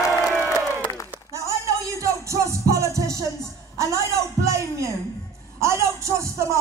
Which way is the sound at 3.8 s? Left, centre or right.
Right.